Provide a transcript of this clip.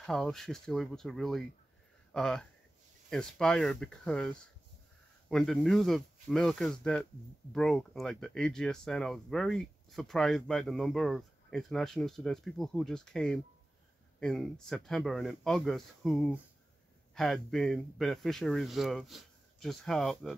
How she's still able to really inspire, because when the news of Milka's death broke, like the AGSN, I was very surprised by the number of international students, people who just came in September and in August who had been beneficiaries of just how